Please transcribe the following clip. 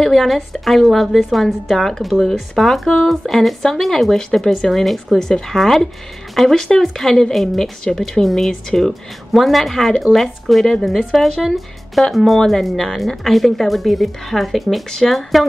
Completely honest, I love this one's dark blue sparkles, and it's something I wish the Brazilian exclusive had. I wish there was kind of a mixture between these two. One that had less glitter than this version, but more than none. I think that would be the perfect mixture. Don't